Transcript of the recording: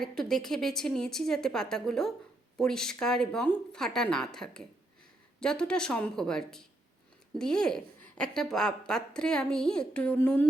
একটু দেখে বেছে নিয়েছি যাতে পাতাগুলো পরিষ্কার এবং ফাটা না থাকে, যতটা সম্ভব আর কি। দিয়ে একটা পাত্রে আমি একটু নুন।